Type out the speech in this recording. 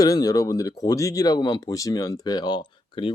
여러분들이 고딕이라고만 보시면 돼요. 그리고